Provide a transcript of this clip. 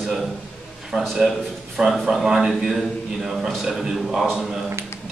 Front seven, front line did good. You know, front seven did awesome.